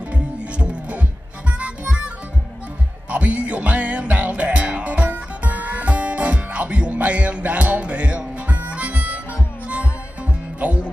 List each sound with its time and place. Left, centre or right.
0.1 s music: right
3.1 s music: right
8.5 s harmonica: right
10.6 s music: right